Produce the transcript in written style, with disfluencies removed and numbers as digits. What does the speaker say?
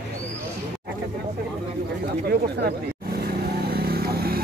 Video করছেন আপনি?